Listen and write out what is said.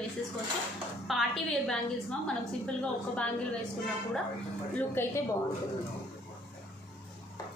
వేసేసుకోవచ్చు. Party wear bangles మనం సింపుల్గా ఒక్క బ్యాంగిల్ వేసుకున్నా కూడా లుక్ అయితే బాగుంటుంది.